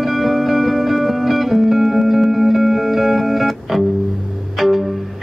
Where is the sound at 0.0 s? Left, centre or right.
Centre.